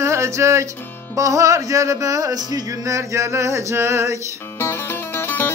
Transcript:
Bahar gelip eski günler gelecek.